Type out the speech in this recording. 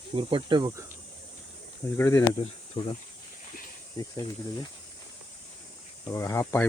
गुरपट्ट बघ, इकडे दे ना तर थोडं एक साईड इकडे दे. हा बघा, हा पाईप.